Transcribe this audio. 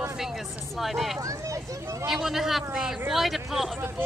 Fingers to slide in. You want to have the wider part of the